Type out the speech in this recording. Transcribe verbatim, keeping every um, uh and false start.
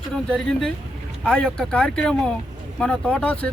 జరిగింది. ఆ యొక్క కార్యక్రమం మన తోట.